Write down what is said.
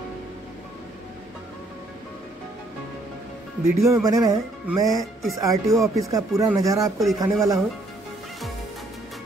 Video में बने रहें, मैं इस आरटीओ ऑफिस का पूरा नज़ारा आपको दिखाने वाला हूँ।